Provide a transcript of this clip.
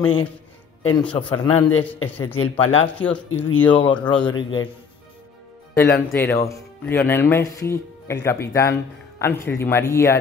Enzo Fernández, Ezequiel Palacios y Guido Rodríguez. Delanteros: Lionel Messi, el capitán, Ángel Di María,